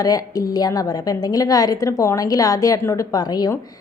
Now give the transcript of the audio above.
പറയാം ഇല്ല എന്നാണ് പറയുക. അപ്പോൾ എന്തെങ്കിലും കാര്യത്തിന് പോകണമെങ്കിൽ ആദ്യം ഏട്ടനോട് പറയും.